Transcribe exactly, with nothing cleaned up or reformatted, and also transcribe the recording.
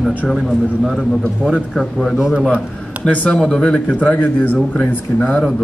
Načelima međunarodnog poretka koja je dovela ne samo do velike tragedije za ukrajinski narod.